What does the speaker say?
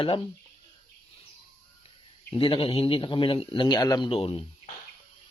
Hindi na kami nangialam doon.